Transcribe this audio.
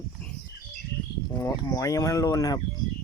หมอยยังไม่ทันโลนนะครับ